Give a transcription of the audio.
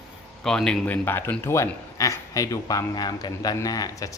ก็ 10,000 บาทถ้วนๆอ่ะให้ดูความงามกันด้านหน้าชัด